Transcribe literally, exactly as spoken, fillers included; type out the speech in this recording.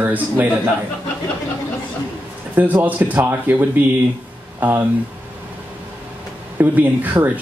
Late at night. If those walls could talk, it would be, um, it would be encouraging.